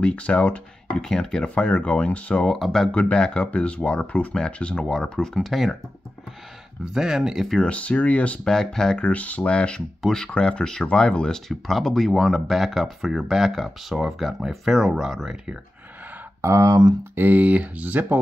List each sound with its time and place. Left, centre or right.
0.0 s speech: left
0.9 s speech: centre
1.5 s speech: left
2.4 s speech: centre
2.9 s speech: left
4.8 s speech: centre
6.8 s speech: centre
7.6 s speech: left
8.5 s speech: centre
9.0 s speech: left; by 15.3 s centre
16.3 s a sound: right
17.1 s speech: right
17.4 s speech: right